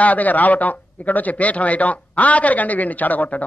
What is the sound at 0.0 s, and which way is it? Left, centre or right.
Speech, left.